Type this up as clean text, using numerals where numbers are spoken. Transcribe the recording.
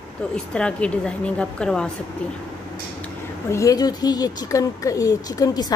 तो इस तरह की डिज़ाइनिंग आप करवा सकती हैं। और ये जो थी ये चिकन की।